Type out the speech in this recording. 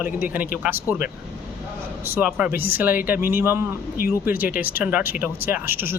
কিন্তু এখানে কেউ কাজ করবে না। সো আপনার বেসিক স্যালারিটা মিনিমাম ইউরোপের যেটা স্ট্যান্ডার্ড সেটা হচ্ছে 800।